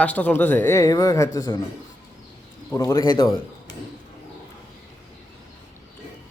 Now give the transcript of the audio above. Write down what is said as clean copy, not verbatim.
কাজটা চলতেছে, এইভাবে খাইতেছে না, পুরোপুরি খাইতে হবে।